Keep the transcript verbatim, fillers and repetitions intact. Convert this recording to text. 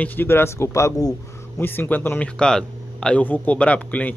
De graça, que eu pago um e cinquenta no mercado. Aí eu vou cobrar pro cliente.